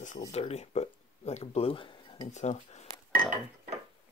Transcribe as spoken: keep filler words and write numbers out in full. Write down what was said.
It's a little dirty, but like a blue. And so um,